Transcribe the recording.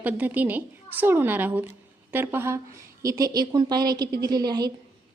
पद्धतीने सोडवणार आहोत. तर पहा, इथे एकूण पायऱ्या किती दिलेल्या आहेत?